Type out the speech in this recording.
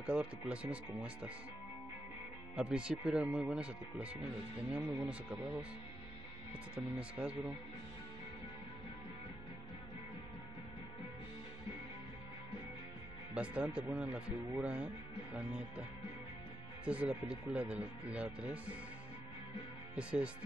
Sacado articulaciones como estas. Al principio eran muy buenas articulaciones, tenían muy buenos acabados. Este también es Hasbro. Bastante buena la figura, ¿eh? La neta. Esta es de la película de la 3. Es.